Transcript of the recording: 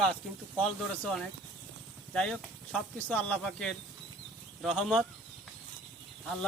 গাছ, কিন্তু ফল ধরেছে অনেক। যাই হোক, সব কিছু আল্লাহ পাকের রহমত। আল্লাহ।